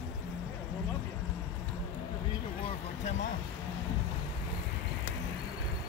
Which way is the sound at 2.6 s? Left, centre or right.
Left.